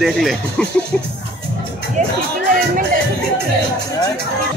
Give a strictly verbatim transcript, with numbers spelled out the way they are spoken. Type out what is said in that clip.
देख ले। ये सीटिंग अरेंजमेंट ऐसे क्यों किया है?